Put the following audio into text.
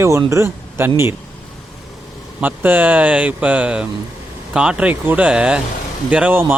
ஒன்று தண்ணீர். மற்ற இப்போ காற்றை கூட திரவமாக.